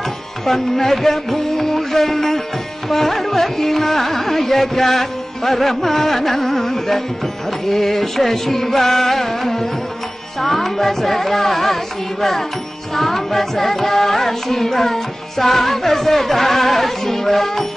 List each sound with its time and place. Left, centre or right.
0.5 s music: centre